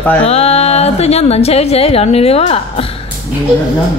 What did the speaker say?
Tôi nhớ nặng chơi chơi rồi nữa quá.